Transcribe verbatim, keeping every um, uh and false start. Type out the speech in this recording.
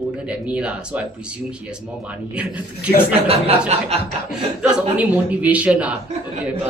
Older than me lah, so I presume he has more money to kickstart the project. That's the only motivation lah. Okay, but.